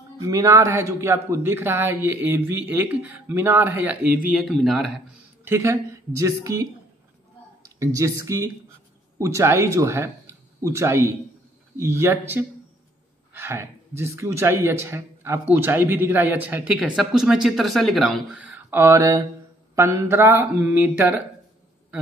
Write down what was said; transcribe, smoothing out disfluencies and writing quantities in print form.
मीनार है, जो कि आपको दिख रहा है, ये ए भी एक मीनार है या ए भी एक मीनार है, ठीक है, जिसकी ऊंचाई जो है, ऊंचाई एच है, जिसकी ऊंचाई एच है, आपको ऊंचाई भी दिख रहा है एच है, ठीक है, सब कुछ मैं चित्र से लिख रहा हूं। और 15 मीटर।